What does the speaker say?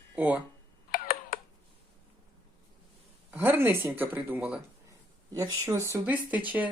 О! Гарнесенько придумала. Якщо сюди стече.